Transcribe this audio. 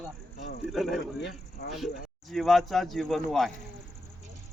जीवाचा जीवन आहे.